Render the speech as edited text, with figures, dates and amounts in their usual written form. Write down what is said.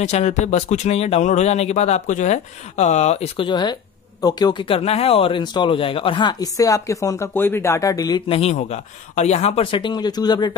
Channel पे। बस कुछ नहीं है, डाउनलोड हो जाने के बाद आपको जो है इसको जो है ओके ओके करना है और इंस्टॉल हो जाएगा। और हाँ, इससे आपके फोन का कोई भी डाटा डिलीट नहीं होगा। और यहाँ पर सेटिंग में जो चूज अपडेट।